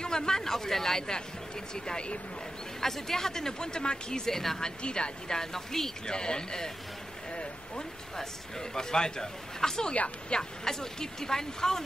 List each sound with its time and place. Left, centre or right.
0.0 s speech: left
1.9 s a woman's voice: left
2.8 s speech: centre
4.3 s speech: centre
4.6 s a woman's voice: left
5.3 s speech: centre
6.0 s speech: left
8.2 s speech: left